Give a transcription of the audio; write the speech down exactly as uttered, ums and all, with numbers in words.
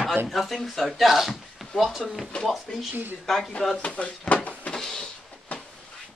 I, I think so. Dad, what um, what species is Baggy Bird supposed to be?